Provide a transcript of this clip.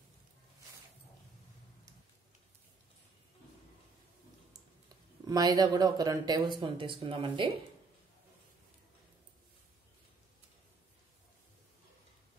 మైదా కూడా ఒక 2 టేబుల్ స్పూన్లు తీసుకుందామండి.